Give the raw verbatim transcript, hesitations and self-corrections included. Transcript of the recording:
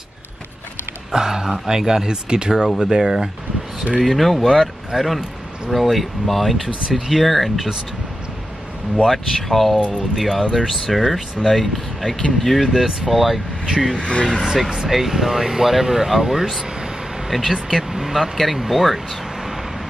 Uh, I got his guitar over there. So you know what? I don't really mind to sit here and just watch how the other surfs. Like, I can do this for like two, three, six, eight, nine, whatever hours and just get not getting bored.